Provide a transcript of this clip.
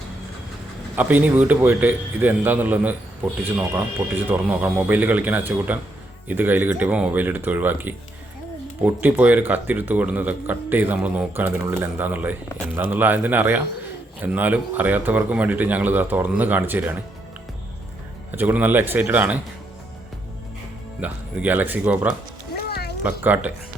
അപ്പോൾ ഇനി വീട്ടിൽ പോയിട്ട് ഇത് എന്താണെന്നുള്ളതെന്ന് പൊട്ടിച്ച് നോക്കണം, പൊട്ടിച്ച് തുറന്ന് നോക്കണം. മൊബൈലിൽ കളിക്കുന്ന അച്ചുകുട്ടൻ ഇത് കയ്യിൽ കിട്ടിയപ്പോൾ മൊബൈലെടുത്ത് ഒഴിവാക്കി. പൊട്ടിപ്പോയൊരു കത്തിയെടുത്ത് കൊടുക്കുന്നത് കട്ട് ചെയ്ത് നമ്മൾ നോക്കുകയാണ് അതിനുള്ളിൽ എന്താണെന്നുള്ളത്. ആദ്യം തന്നെ അറിയാം, എന്നാലും അറിയാത്തവർക്കും വേണ്ടിയിട്ട് ഞങ്ങളിത് തുറന്ന് കാണിച്ചു തരികയാണ്. അച്ചുകുട്ടൻ നല്ല എക്സൈറ്റഡ് ആണ്. ഇതാ ഇത് ഗാലക്സി കോബ്ര പ്ലക്കാട്ട്.